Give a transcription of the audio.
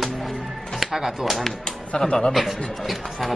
佐賀とは何だったの？佐賀とは何だったんでしょうかね。佐賀。